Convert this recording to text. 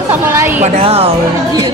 Sama lain. Wadaw.